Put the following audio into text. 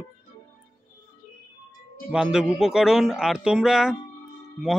বান্ধব উপকরণ। আর তোমরা।